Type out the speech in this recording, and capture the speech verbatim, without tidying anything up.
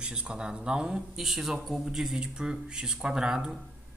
X quadrado dá um e x ao cubo divide por x quadrado.